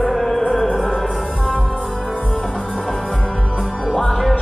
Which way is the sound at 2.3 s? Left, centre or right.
Centre.